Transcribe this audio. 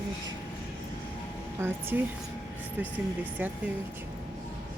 А ці 179.